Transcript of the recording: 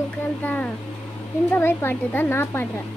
தான் இந்த மாதிரி பாட்டு தான் நான் பாடுறேன்.